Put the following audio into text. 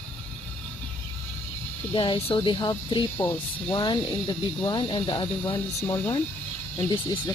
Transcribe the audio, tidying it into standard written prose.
Okay guys, so they have three poles, one in the big one and the other one the small one, and this is the